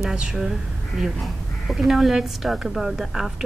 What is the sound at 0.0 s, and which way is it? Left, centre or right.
A woman's voice, centre.